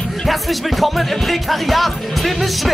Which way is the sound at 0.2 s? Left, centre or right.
Centre.